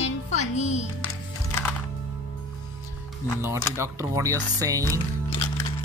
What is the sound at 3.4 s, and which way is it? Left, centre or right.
Speech, centre.